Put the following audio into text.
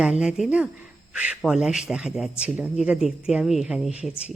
জানলা দিয়ে না পলাশ দেখা যাচ্ছিল, যেটা দেখতে আমি এখানে এসেছি।